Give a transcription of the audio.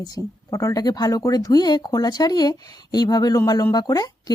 পটলটাকে ভালো করে ধুয়ে খোলা ছাড়িয়ে এইভাবে লম্বা লম্বা করে।